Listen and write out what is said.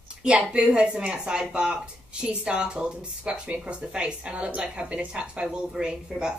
Yeah, Boo heard something outside, barked. She startled and scratched me across the face, and I looked like I'd been attacked by Wolverine for about